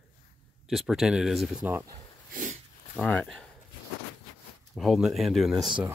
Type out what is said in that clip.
Just pretend it is if it's not. All right. I'm holding it and doing this, so.